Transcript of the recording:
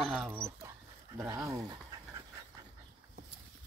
Bravo, bravo.